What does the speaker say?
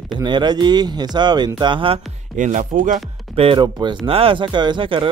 Tener allí esa ventaja en la fuga, pero pues nada, esa cabeza de carrera.